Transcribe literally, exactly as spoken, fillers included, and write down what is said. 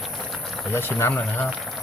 ขออนุญาตชิมน้ำหน่อยนะครับ